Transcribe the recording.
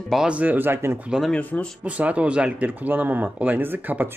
Bazı özelliklerini kullanamıyorsunuz. Bu saat o özellikleri kullanamama olayınızı kapatıyor.